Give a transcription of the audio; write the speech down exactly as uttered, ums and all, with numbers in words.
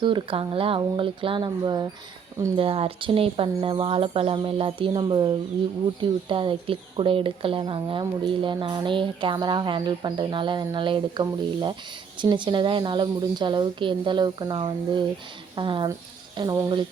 இருக்காங்கள, அவங்களுக்குலாம் நம்ம இந்த அர்ச்சனை பண்ண வாழைப்பழம் எல்லாத்தையும் நம்ம ஊட்டி விட்டு அதை கிளிக் கூட எடுக்கலை நாங்கள், முடியல. நானே கேமரா ஹேண்டில் பண்ணுறதுனால என்னால் எடுக்க முடியல. சின்ன சின்னதாக என்னால் முடிஞ்ச அளவுக்கு எந்த அளவுக்கு நான் வந்து உங்களுக்கு.